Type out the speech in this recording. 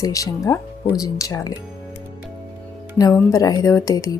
విశేషంగా పూజించాలి. నవంబర్ 5వ తేదీ.